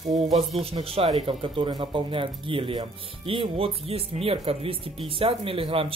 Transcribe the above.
у воздушных шариков, которые наполняют гелием. И вот есть мерка 250 мг,